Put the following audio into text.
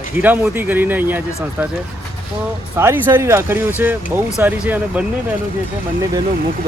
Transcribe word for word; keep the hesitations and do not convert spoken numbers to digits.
હીરા મોતી કરીને અહીંયા જે સંસ્થા છે, તો સારી સારી રાખડીઓ છે, બહુ સારી છે. અને બંને બહેનો જે છે, બંને બહેનો મૂક.